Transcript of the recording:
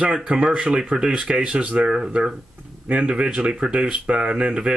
Aren't commercially produced cases, they're individually produced by an individual.